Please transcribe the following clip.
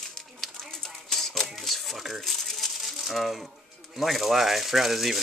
Just open this fucker. I'm not gonna lie, I forgot this is even